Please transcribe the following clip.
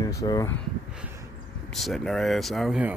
So setting her ass out here.